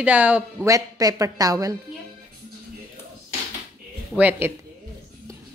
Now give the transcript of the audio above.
The wet paper towel. Yep. Wet it.